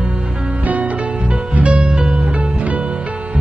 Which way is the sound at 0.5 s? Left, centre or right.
Right.